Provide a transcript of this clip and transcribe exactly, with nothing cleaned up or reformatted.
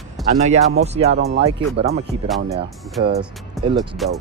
I know y'all, most of y'all don't like it, but I'm gonna keep it on there because it looks dope.